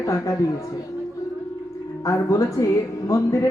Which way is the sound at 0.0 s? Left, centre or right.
Left.